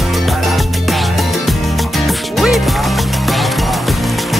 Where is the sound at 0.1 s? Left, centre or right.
Centre.